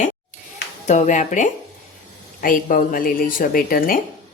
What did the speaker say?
તો હવે આપણે આ એક બાઉલમાં લઈ લઈશું આ બેટરને.